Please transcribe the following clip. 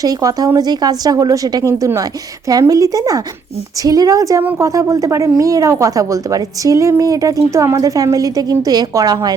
সেই কথা অনুযায়ী কাজটা হলো সেটা কিন্তু নয়। ফ্যামিলিতে না ছেলেরাও যেমন কথা বলতে পারে, মেয়েরাও কথা বলতে পারে। ছেলে মেয়েটা কিন্তু আমাদের ফ্যামিলিতে কিন্তু এ করা হয়।